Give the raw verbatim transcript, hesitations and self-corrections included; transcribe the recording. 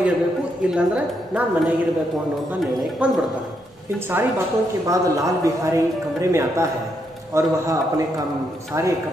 ಇರಬೇಕು, ಇಲ್ಲಾಂದ್ರೆ ನಾನು ಮನೆಗಿರಬೇಕು ಅನ್ನುವಂಥ ನಿರ್ಣಯಕ್ಕೆ ಬಂದ್ಬಿಡ್ತಾನೆ. इन सारी बातों के बाद लाल बिहारी कमरे में आता है और वह अपने काम सारे।